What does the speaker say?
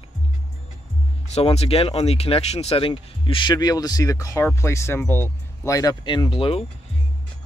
So once again, on the connection setting, you should be able to see the CarPlay symbol light up in blue.